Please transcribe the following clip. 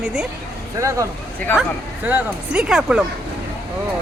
ఇది? శ్రీకాకుళం. శ్రీకాకుళం. శ్రీకాకుళం. శ్రీకాకుళం. ఓ.